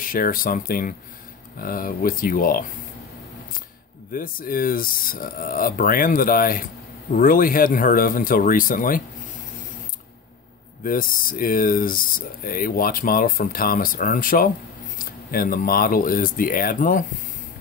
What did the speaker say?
Share something with you all. This is a brand that I really hadn't heard of until recently. This is a watch model from Thomas Earnshaw, and the model is the Admiral.